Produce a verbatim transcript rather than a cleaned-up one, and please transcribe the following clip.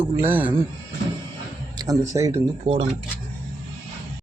அந்த சைடு வந்து போடணும்.